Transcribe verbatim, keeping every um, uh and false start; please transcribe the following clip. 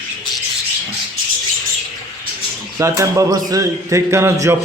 Zaten babası tek kanat Japon.